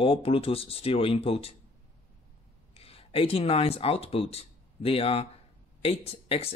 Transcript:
All Bluetooth stereo input. 18 lines output. They are 8